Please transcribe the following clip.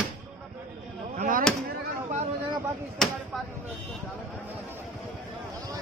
हमारा मेरा गाड़ी पार हो जाएगा, बाकी इसका गाड़ी पार नहीं होगा।